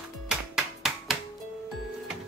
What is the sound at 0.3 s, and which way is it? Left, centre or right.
Music, centre.